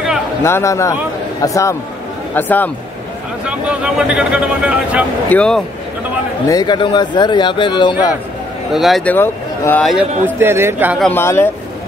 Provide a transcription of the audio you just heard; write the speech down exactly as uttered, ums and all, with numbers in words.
ना ना ना, असम असम। असम तो असम का टिकट कटवाने आज शाम को। क्यों? कटवाने। नहीं कटूंगा सर, यहाँ पे लूंगा। तो गाइस देखो, आइए पूछते हैं रेट कहाँ का माल है।